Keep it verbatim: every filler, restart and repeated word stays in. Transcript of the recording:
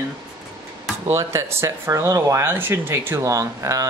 So we'll let that set for a little while. It shouldn't take too long. Uh,